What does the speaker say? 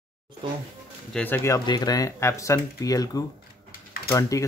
दोस्तों जैसा कि आप देख रहे हैं एप्सन PLQ 20 के।